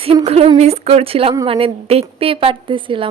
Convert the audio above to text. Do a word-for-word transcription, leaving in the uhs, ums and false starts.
সিনগুলো মিস করছিলাম, মানে দেখতেই পারতেছিলাম।